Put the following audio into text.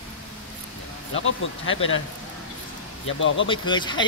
เราก็ฝึกใช้ไปนะ อย่าบอกว่าไม่เคยใช้